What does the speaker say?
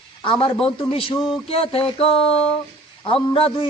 আমার বোন তুমি সুখে থেকো, আমরা দুই।